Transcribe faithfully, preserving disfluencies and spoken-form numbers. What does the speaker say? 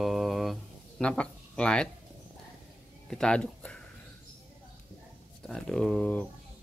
Nampak light, kita aduk, kita aduk.